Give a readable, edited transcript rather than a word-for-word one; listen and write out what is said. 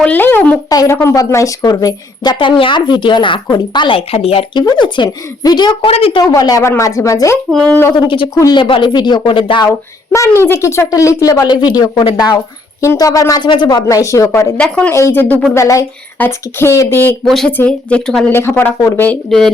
বললেই ও মুখটা এরকম বদমাইশ করবে, যাতে আমি আর ভিডিও না করি, পালাই খালি আর কি, বুঝেছেন? ভিডিও করে দিতেও বলে, আবার মাঝে মাঝে নতুন কিছু খুললে বলে ভিডিও করে দাও, বা নিজে কিছু একটা লিখলে বলে ভিডিও করে দাও, কিন্তু আবার মাঝে মাঝে বদমাইশিও করে। দেখুন এই যে দুপুরবেলায় আজকে খেয়ে দিয়ে বসেছে যে একটুখানি লেখাপড়া করবে।